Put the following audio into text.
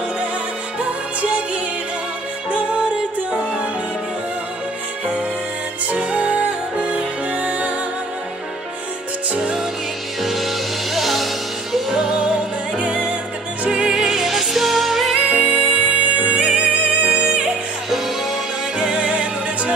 반짝이던 너를 떠올리며 한참을 나 뒤척이며 울어. 오, 나에겐 끝나지 않은 story. 오, 너에겐 오래전.